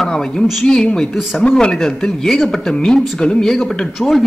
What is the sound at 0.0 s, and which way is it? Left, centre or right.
A man's voice, centre.